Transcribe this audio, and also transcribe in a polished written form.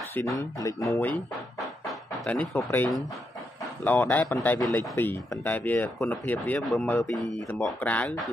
ស៊ីនលេខ1តែនេះក៏ប្រេងល្អដែរប៉ុន្តែវាលេខ2ប៉ុន្តែវាគុណភាពវាបើមើលពីសម្បកក្រៅគឺ។